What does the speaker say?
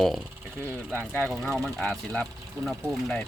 ก็คือร่างกายของเฮามันอาจสิรับอุณหภูมิได้